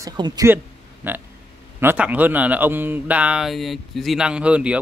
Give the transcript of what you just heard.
Sẽ không chuyên. Đấy. Nói thẳng hơn là ông đa di năng hơn thì ông.